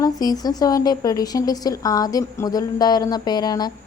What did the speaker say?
Season 7-ന്റെ prediction ലിസ്റ്റിൽ ആദ്യം മുതലുണ്ടായിരുന്ന പേരാണ്.